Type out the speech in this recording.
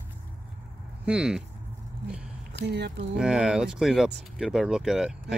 Clean it up a little. Yeah, let's clean it up, get a better look at it.